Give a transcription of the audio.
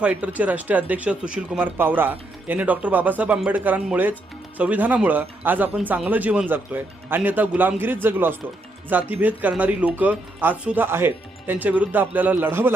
फायटरचे राष्ट्रीय अध्यक्ष सुशील कुमार पावरा यांनी डॉक्टर बाबासाहेब आंबेडकरांमुळेच, संविधानामुळं आज आपण चांगलं जीवन जगतोय, अन्यथा गुलामगिरीत जगलो असतो. जातीभेद करणारी लोक आजसुद्धा आहेत, त्यांच्या विरुद्ध आपल्याला लढावं.